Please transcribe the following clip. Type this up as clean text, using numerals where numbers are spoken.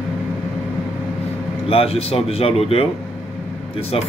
Là, je sens déjà l'odeur de safu.